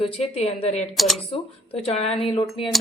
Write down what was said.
છે તે અંદર એડ કરીશું. તો ચણાની લોટની અંદર.